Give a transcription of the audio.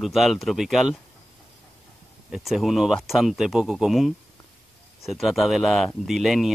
Frutal tropical. Este es uno bastante poco común. Se trata de la Dillenia